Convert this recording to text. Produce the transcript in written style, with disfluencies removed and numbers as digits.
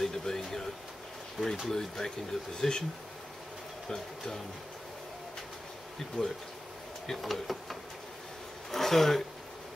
Need to be re-glued back into position, but it worked. It worked. So.